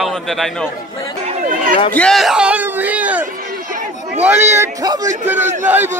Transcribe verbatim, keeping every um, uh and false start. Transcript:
That I know. Get out of here! What are you coming to this neighborhood?